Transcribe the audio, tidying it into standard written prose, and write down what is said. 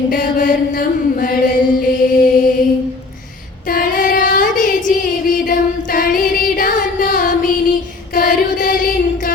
നമ്മളല്ലേ. തളരാതെ ജീവിതം തളിരിടാൻ നാമിനി കരുതലിൻ.